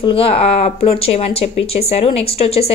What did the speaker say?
గా అప్లోడ్ చేయమని చెప్పి ఇచ్చేసారు. నెక్స్ట్ వచ్చేసరికి.